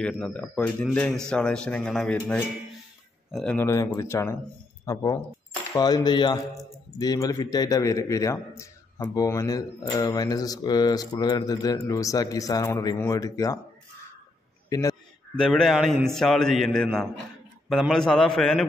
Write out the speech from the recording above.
വരുന്നത്. അപ്പോൾ ഇതിന്റെ ഇൻസ്റ്റാളേഷൻ എങ്ങനെയാണ് വരുന്നത് എന്നുള്ളതിനെ കുറിച്ചാണ്. അപ്പോൾ ആദ്യം എന്ത് ചെയ്യുക, ഇതിന്മേൽ ഫിറ്റായിട്ടാണ് വരിക. അപ്പോൾ മൈനസ് സ്ക്രൂ എടുത്തിട്ട് ലൂസാക്കി സാധനം കൊണ്ട് റിമൂവ് എടുക്കുക. പിന്നെ ഇതെവിടെയാണ് ഇൻസ്റ്റാൾ ചെയ്യേണ്ടതെന്നാണ്. അപ്പോൾ നമ്മൾ സാധാ ഫാന്.